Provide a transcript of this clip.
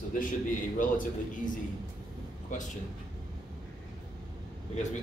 So this should be a relatively easy question because we